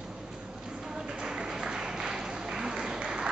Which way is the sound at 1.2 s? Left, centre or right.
Centre.